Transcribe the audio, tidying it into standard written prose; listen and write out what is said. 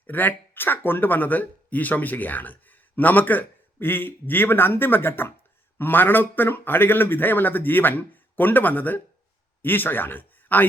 രക്ഷ കൊണ്ടുവന്നത് ഈശോമിശിഹയാണ്. നമുക്ക് ഈ ജീവന്റെ അന്തിമഘട്ടം, മരണത്തിനും അഴുകലിനും വിധേയമല്ലാത്ത ജീവൻ കൊണ്ടുവന്നത് ഈശോയാണ്. ആ.